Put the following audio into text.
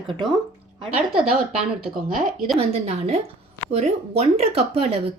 இருக்கட்டும். அடுத்ததாக ஒரு பேன் எடுத்துக்கோங்க. இதை வந்து நான் ஒரு 1.5 கப்பு அளவுக்கு.